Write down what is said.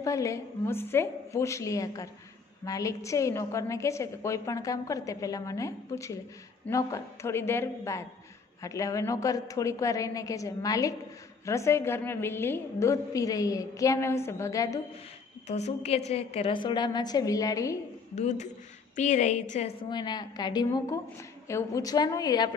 पहले मुझसे पूछ लिया कर. માલિક છે એ નોકરને કહે છે કે કોઈ પણ કામ કર તે પહેલાં મને પૂછી લે. નોકર થોડી દેર બાદ, એટલે હવે નોકર થોડીક વાર રહીને કહે છે, માલિક, રસોઈ ઘર में બિલ્લી દૂધ પી રહી હૈ, ક્યા મેં ઉસે ભગા દૂં? તો શું કહે છે કે રસોડામાં છે બિલાડી દૂધ પી રહી છે, શું એને કાઢી મૂકું? એવું પૂછવાનું એ આપણે.